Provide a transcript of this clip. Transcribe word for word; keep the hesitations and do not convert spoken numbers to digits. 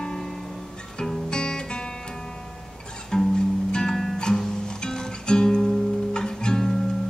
(no speech)